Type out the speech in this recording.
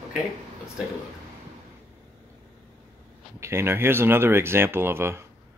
Okay, let's take a look. Okay, now here's another example of a